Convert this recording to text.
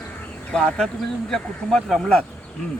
पण आता तुम्ही तुमच्या कुटुंबात रमलात.